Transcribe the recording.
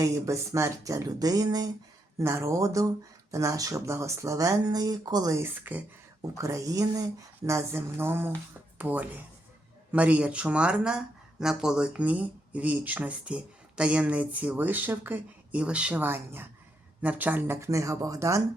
Безсмертя людини, народу та нашої благословенної колиски України на земному полі. Марія Чумарна на полотні вічності, таємниці вишивки і вишивання. Навчальна книга Богдан.